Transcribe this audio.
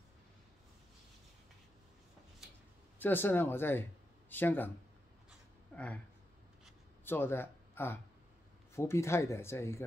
这是呢，我在香港做的复必泰的这一个。